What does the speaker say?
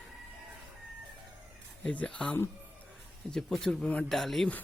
এই যে আম, এই যে প্রচুর পরিমাণ ডালিম।